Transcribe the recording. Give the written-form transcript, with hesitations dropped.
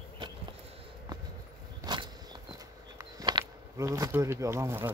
Burada da böyle bir alan var.